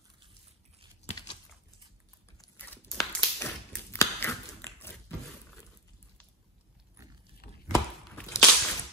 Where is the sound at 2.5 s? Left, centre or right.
Centre.